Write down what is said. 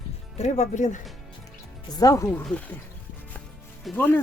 Треба, блін, загуглити. Бо не